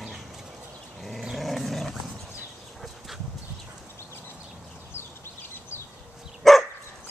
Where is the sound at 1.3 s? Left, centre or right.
Centre.